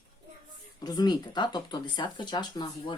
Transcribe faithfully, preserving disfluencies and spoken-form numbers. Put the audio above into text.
Розумієте, та? Тобто десятка чаш, вона говорить.